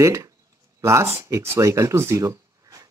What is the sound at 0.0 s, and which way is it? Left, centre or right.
Speech, right.